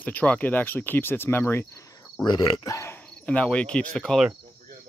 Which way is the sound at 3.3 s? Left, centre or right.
Centre.